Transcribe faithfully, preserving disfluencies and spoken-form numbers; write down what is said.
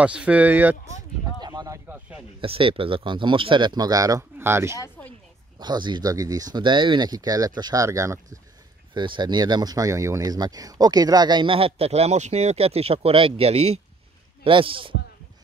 Az följött. Ez szép ez a kanta. Most szeret magára, hál' Isten. Az is dagi disznó, de ő neki kellett a sárgának fölszednie, de most nagyon jól néz meg. Oké, drágáim, mehettek lemosni őket, és akkor reggeli lesz.